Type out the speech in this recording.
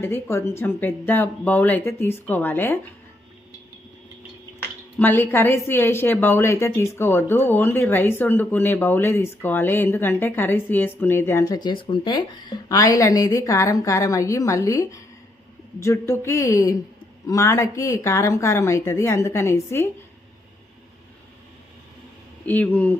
ఇది కొంచెం పెద్ద బౌల్ అయితే తీసుకోవాలి. మళ్ళీ కర్రీస్ చేసే బౌల్ అయితే తీసుకోవద్దు, ఓన్లీ రైస్ వండుకునే బౌలే తీసుకోవాలి. ఎందుకంటే కర్రీస్ చేసుకునే దాంట్లో చేసుకుంటే ఆయిల్ అనేది కారం కారం అయ్యి మళ్ళీ జుట్టుకి మాడకి కారం కారం అవుతుంది. అందుకనేసి ఈ